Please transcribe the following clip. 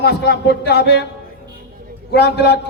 নামাজ কালাম পড়তে হবে, কোরআন তেলাওয়াত।